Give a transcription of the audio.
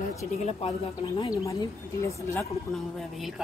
செடிகளை பாதுகாக்கணும்னா இந்த மாதிரி ஃபெர்டிலைசர்லாம் கொடுக்கணும். வெயில்.